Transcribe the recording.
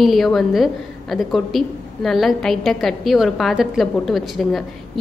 வந்து அதை கொட்டி நல்லா டைட்டாக கட்டி ஒரு பாத்திரத்தில் போட்டு வச்சுடுங்க.